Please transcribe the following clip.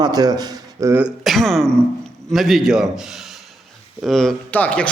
На відео. Так, якщо